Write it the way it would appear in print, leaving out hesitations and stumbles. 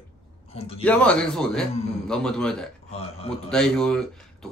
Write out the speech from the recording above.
本当に。いや、まあね、そうね。うん、頑張ってもらいたい。もっと代表と。